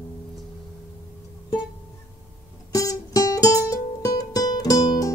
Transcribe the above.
(no speech)